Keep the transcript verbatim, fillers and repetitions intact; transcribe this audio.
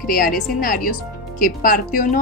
Crear escenarios que parte o no.